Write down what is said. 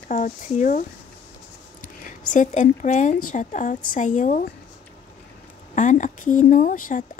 Out to you. Sit and Friends, shout out sa'yo. Ann Aquino, shout